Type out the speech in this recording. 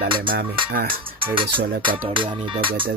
Dale mami, ah, regresó el ecuatorianito que te.